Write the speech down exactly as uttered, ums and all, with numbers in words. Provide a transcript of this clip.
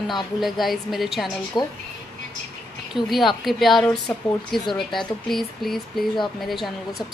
ना भूलें गाइस मेरे चैनल को, क्योंकि आपके प्यार और सपोर्ट की ज़रूरत है। तो please please please आप मेरे चैनल को सब्सक्राइब।